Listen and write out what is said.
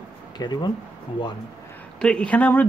Carry 1 1। তো এখানে আমরা